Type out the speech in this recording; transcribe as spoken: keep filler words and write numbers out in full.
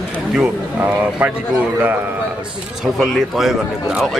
त्यो पार्टीको एउटा छलफलले तय गर्ने कुरा हो।